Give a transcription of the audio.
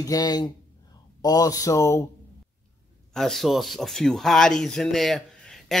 Gang. Also, I saw a few hotties in there.